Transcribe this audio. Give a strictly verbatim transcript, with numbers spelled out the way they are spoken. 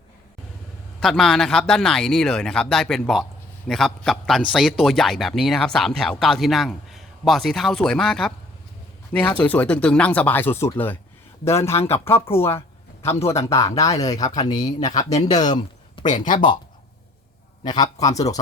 ถัดมานะครับด้านในนี่เลยนะครับได้เป็นเบาะนะครับ captain seat ตัวใหญ่แบบนี้นะครับสามแถว เก้า ที่นั่ง เบาะสีเทาสวยมากครับ นี่ฮะสวยๆ ตึงๆ นั่งสบายสุดๆ เลย เดินทางกับครอบครัวทำทัวร์ต่างๆ ได้เลยครับคันนี้นะครับ เน้นเดิมเปลี่ยนแค่เบาะ นะครับความสะดวกส